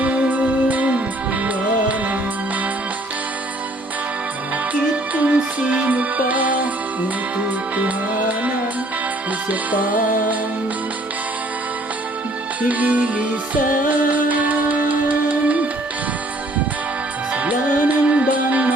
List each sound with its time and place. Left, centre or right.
0.0 s music: right
4.7 s music: right
12.6 s music: right
17.3 s music: right